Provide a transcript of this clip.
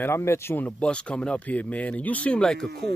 And I met you on the bus coming up here, man, and you seem like a cool